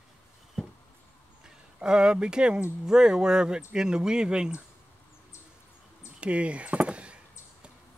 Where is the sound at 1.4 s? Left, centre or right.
Centre.